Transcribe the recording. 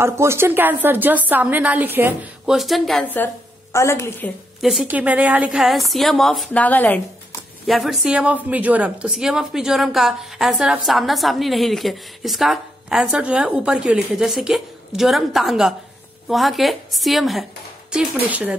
और क्वेश्चन का answer just सामने ना लिखे, क्वेश्चन का आंसर अलग लिखे। जैसे कि मैंने यहाँ लिखा है सीएम ऑफ नागालैंड या फिर सीएम ऑफ मिजोरम, तो सीएम ऑफ मिजोरम का आंसर आप सामना सामनी नहीं लिखे, इसका आंसर जो है ऊपर क्यों लिखे। जैसे कि जोरमथांगा वहां के सीएम है, चीफ मिनिस्टर है।